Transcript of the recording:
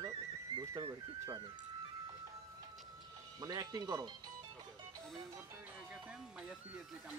দুষ্টামি করে কিচ্ছু হয় না, মানে অ্যাক্টিং করো। অভিনয় করতে গেছেন, মাইয়া সিরিয়াসলি।